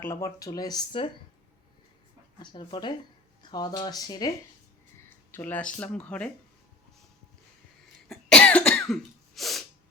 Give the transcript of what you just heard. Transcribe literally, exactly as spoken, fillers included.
বর চলে এসছে। আসার পরে খাওয়া দাওয়া সেরে চলে আসলাম ঘরে।